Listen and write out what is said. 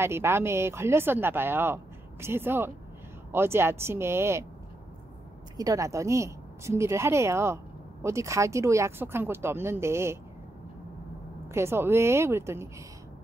말이 마음에 걸렸었나 봐요. 그래서 어제 아침에 일어나더니 준비를 하래요. 어디 가기로 약속한 것도 없는데. 그래서 왜? 그랬더니.